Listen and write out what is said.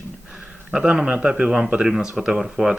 На даному етапі вам потрібно сфотографувати.